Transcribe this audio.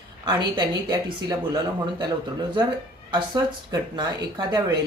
आणि त्यांनी त्या TCला बोलावलं म्हणून त्याला उतरवलं. जर असंच घटना एखाद्या वेळेला.